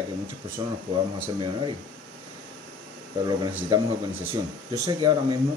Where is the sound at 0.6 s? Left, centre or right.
Centre.